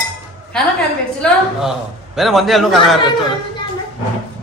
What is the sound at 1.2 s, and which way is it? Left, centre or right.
A man's voice, centre.